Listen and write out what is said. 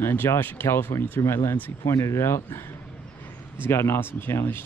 And Josh at California Through My Lens, he pointed it out. He's got an awesome channel. You should